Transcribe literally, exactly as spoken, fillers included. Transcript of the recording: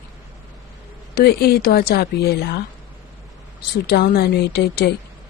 သွေးအေးသွားကြပြီရဲ့လား။ဆုတောင်းသံတွေတိတ်တိတ်။